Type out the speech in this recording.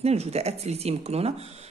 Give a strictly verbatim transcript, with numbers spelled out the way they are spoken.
الجداءات اللي تيمكنونا.